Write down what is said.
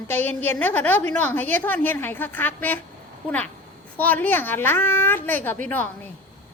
ใจเย็นๆเด้อค่ะเด้อพี่น้องให้ยายท่อนเฮ็ดให้คักๆเนี่ยคุณน่ะฟอนเลี้ยงอาลาดเลยค่ะพี่น้องนี่